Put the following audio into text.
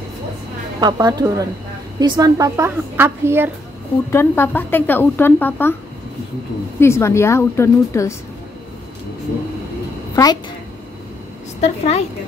Papa turun. This one, Papa, up here. Udon, Papa. Take the udon, Papa. This one ya, udon noodles. Fried. Stir fried.